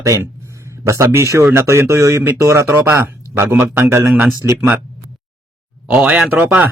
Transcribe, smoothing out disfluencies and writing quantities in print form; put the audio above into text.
Natin. Basta be sure na tuyong-tuyo yung pintura, tropa, bago magtanggal ng non-slip mat. O ayan, tropa.